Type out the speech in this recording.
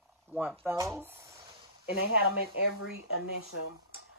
Want those. And they had them in every initial.